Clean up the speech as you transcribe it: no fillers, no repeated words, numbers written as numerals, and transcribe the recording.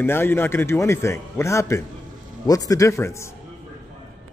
And now you're not going to do anything. What happened? What's the difference?